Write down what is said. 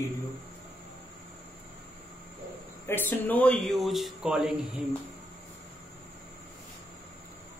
It's no use calling him.